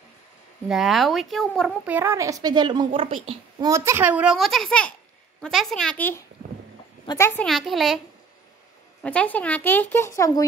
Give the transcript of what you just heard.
Lah iki umurmu piro nek wis njaluk mengkurep iki? Ngoceh wae urung ngoceh sik. Ngoceh sing akeh. Ngoceh sing akeh le. Ngoceh sing akeh iki iso.